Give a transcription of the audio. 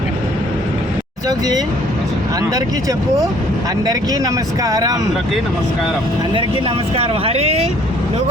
Ashok G, అందరికీ చెప్పు, అందరికీ నమస్కారం. అందరికీ నమస్కారం. అందరికీ నమస్కారం. హరి, నువ్వు.